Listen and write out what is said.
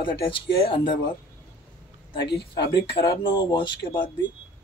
Attach किया है अंदर बाहर, ताकि फैब्रिक ख़राब ना हो वॉश के बाद भी।